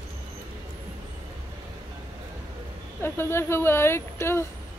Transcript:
এখন দেখাবো আরেকটা।